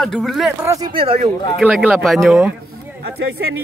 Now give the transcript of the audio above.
Duwelek terus iki piye to yo? Iki lagi lah banyu. Aja isin.